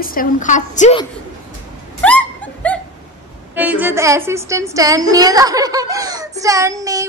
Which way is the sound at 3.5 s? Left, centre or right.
Centre.